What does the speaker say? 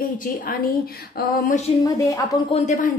घ्यायची आणि मशीनमध्ये आपण कोणते भांडे.